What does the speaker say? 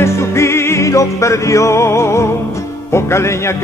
Su filo perdió, poca leña.